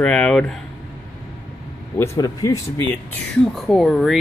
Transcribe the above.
Shroud with what appears to be a 2-core.